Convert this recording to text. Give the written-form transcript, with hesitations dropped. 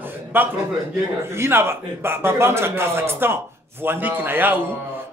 Yina babantu ya Kazakhstan vwandiki na yawu.